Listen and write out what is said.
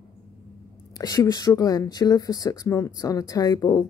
She was struggling. She lived for 6 months on a table.